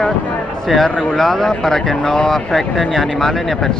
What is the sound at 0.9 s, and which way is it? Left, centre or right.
Speech, left.